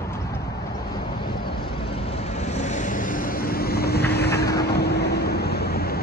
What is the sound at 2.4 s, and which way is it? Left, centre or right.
Vehicle, centre.